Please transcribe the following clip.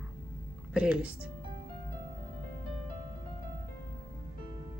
Прелесть.